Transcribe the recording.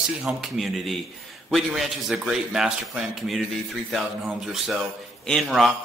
Home community. Whitney Ranch is a great master plan community, 3,000 homes or so in Rock.